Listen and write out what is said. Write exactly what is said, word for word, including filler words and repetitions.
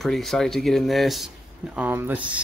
Pretty excited to get in this. Um, let's